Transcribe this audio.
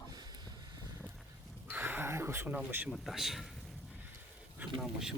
아이고, 소나무 심었다. 소나무 심었.